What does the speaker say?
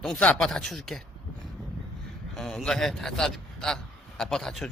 똥 싸, 아빠 다 쳐줄게. 어, 응가해. 다 싸줄게. 아빠 다 쳐줄게.